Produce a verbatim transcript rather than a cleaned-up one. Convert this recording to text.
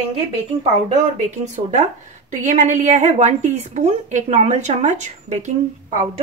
लेंगे baking powder और baking soda. तो ये मैंने लिया है वन टीस्पून, एक नॉर्मल चम्मच बेकिंग पाउडर।